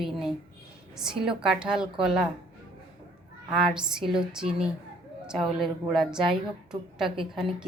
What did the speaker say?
নেই। ছিল কাঁঠাল কলা আর ছিল চিনি চাউলের গুঁড়া। যাই হোক, টুকটাক এখানে।